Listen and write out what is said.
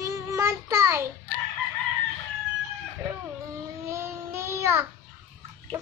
Matay. Niya.